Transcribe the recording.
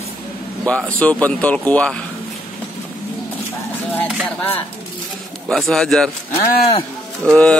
Bakso pentol kuah. Bakso hajar, Pak. Bakso hajar. Ah.